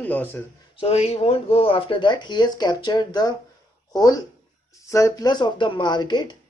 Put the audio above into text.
losses. So he won't go after that. He has captured the whole surplus of the market.